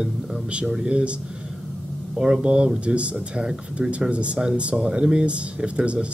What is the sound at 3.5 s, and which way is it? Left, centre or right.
Speech, centre.